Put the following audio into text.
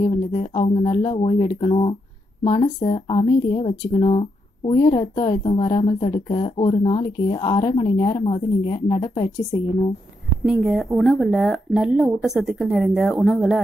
வேண்டியது அவங்க நல்லா ஓய்வு எடுக்கணும், மனசை அமைதியாக வச்சுக்கணும். உயர் ரத்த அழுத்தம் வராமல் தடுக்க ஒரு நாளைக்கு அரை மணி நேரமாவது நீங்கள் நடைப்பயிற்சி செய்யணும். நீங்கள் உணவில் நல்ல ஊட்டச்சத்துக்கள் நிறைந்த உணவுகளை.